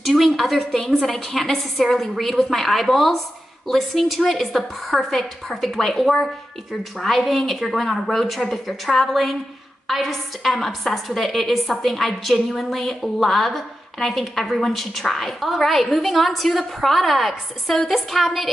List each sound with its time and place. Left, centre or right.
0.0 s a woman's voice: centre